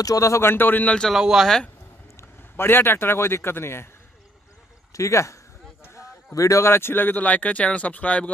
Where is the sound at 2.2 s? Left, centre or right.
Left.